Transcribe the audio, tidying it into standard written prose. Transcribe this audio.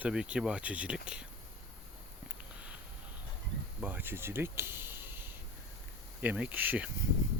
Tabii ki bahçecilik. Bahçecilik emek işi.